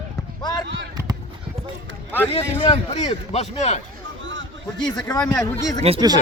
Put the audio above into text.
Вперед, Дем'ян, вперед, ваш м'яч. Гордій, закривай м'яч, Гордій, закривай. Не спіши.